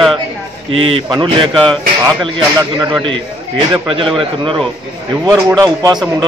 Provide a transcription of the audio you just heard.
ఈ పనులు లేక ఆకలికి అల్లాడుతున్నటువంటి పేద ప్రజలు ఎవరైతే ఉన్నారో ఎవ్వరు కూడా ఉపవాసం ఉండరు.